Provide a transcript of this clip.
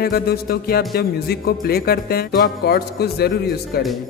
रहेगा दोस्तों कि आप जब म्यूजिक को प्ले करते हैं तो आप कॉर्ड्स को जरूर यूज करें।